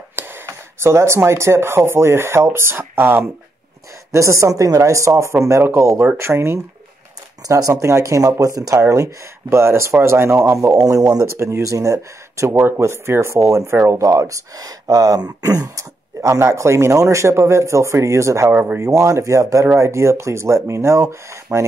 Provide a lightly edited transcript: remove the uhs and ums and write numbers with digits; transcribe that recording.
So that's my tip. Hopefully it helps. This is something that I saw from medical alert training. It's not something I came up with entirely, but as far as I know, I'm the only one that's been using it to work with fearful and feral dogs. I'm not claiming ownership of it. Feel free to use it however you want. If you have a better idea, please let me know. My name